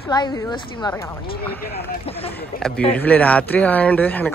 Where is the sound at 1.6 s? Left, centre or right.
Left.